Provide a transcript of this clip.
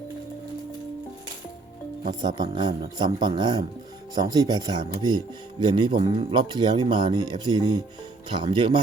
วัดซับปังงามนะซัมปังงาม2483ครับพี่เหรียญนี้ผมรอบที่แล้วนี่มานี่ FC นี่ถามเยอะมาก